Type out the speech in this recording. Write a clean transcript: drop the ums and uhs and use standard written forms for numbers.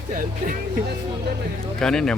కానీ.